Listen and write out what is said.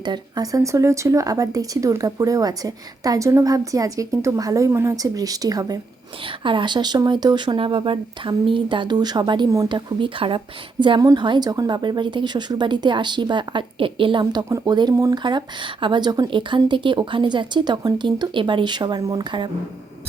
আসানসোলেও ছিল, আবার দেখছি দুর্গাপুরেও আছে। তার জন্য ভাবছি আজকে কিন্তু ভালোই মনে হচ্ছে বৃষ্টি হবে। আর আসার সময় তো সোনা বাবার ঠাম্মি দাদু সবারই মনটা খুবই খারাপ। যেমন হয় যখন বাপের বাড়ি থেকে শ্বশুর বাড়িতে আসি বা এলাম তখন ওদের মন খারাপ, আবার যখন এখান থেকে ওখানে যাচ্ছি তখন কিন্তু এবাড়ির সবার মন খারাপ।